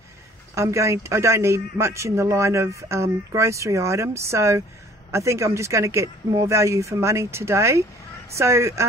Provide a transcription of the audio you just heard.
I don't need much in the line of grocery items, so I think I'm just going to get more value for money today. So.